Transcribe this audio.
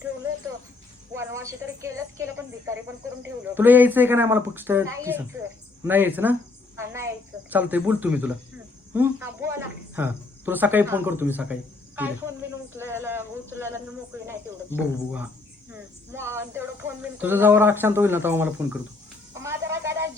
ठेवलं होतं. वनवाशी तर केलंच केलं, पण भिकारी पण करून ठेवलं. तुला यायचंय का नाही मला फक्त ते सांग. नाही यायचं. नाही यायचं ना? हा, नाही यायचं. चालतंय, बोलतो मी तुला. हं? हा, बोला. हा, तुला सकाळी फोन करतो मी सकाळी. काय फोन बिन उचलायला मी मोकळी नाही तेवढं. बघू बघू, हा. मग तेवढं फोन बिन. तुझं जेव्हा राग शांत होईल ना तेव्हा मला फोन करतो. माझा राग आता.